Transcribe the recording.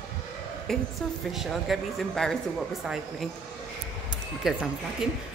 It's official. Gabby's embarrassed to walk beside me because I'm vlogging.